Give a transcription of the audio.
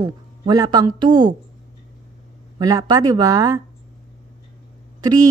Wala pang 2. Wala pa, di ba? 3.